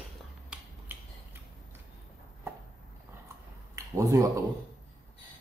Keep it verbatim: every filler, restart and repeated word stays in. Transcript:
원숭이 같다고?